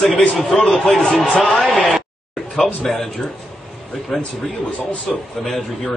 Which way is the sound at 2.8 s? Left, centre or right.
Centre.